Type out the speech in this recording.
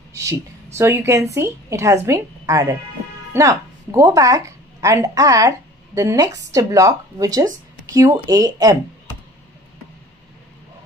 Sheet. So you can see it has been added. Now go back and add the next block, which is QAM.